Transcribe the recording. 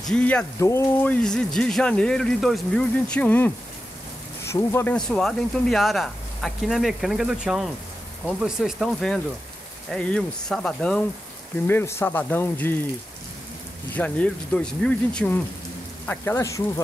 Dia 2 de janeiro de 2021. Chuva abençoada em Itumbiara, aqui na Mecânica do Tião. Como vocês estão vendo, é aí um sabadão, primeiro sabadão de janeiro de 2021. Aquela chuva.